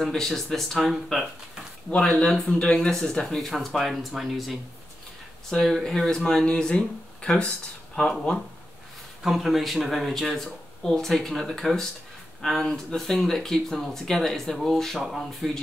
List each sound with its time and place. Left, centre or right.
0.0 s speech: centre
1.9 s speech: centre
5.5 s speech: centre
9.2 s speech: centre